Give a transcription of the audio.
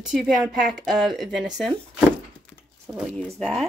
2-pound pack of venison. So we'll use that.